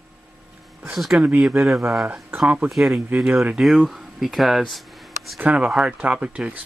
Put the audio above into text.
This is going to be a bit of a complicating video to do because it's kind of a hard topic to explain.